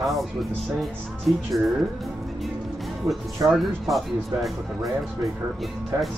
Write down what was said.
Pounds with the Saints, Teacher with the Chargers, Poppy is back with the Rams, Big Hurt with the Tex.